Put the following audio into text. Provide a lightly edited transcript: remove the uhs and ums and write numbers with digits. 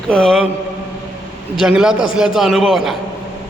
जंगलात असल्याचा अनुभव आला.